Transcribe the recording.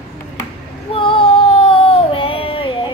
Whoa!